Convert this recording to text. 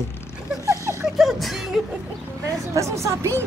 Coitadinho. Parece um sapinho.